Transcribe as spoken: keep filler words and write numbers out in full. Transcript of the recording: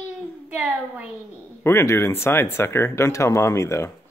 The rainy. We're gonna do it inside, sucker. Don't tell mommy, though.